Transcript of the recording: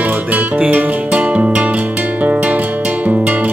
De ti.